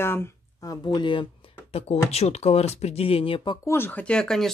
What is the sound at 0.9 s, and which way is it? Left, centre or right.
Speech, left.